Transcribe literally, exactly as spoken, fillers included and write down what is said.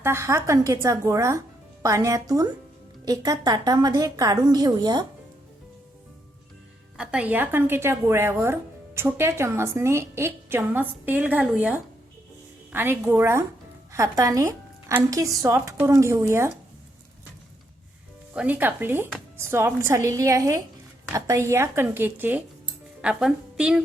आता हा कणकेचा गोळा पाण्यातून एका ताटामध्ये काढून घेऊया. आता या कणकेच्या गोळ्यावर छोट्या चम्मचने एक चम्मच तेल घालूया आणि गोळा हाताने आणखी सॉफ्ट करून घेऊया. कणिक आपली सॉफ्ट झालेली आहे. आता या कणकेचे आपण तीन.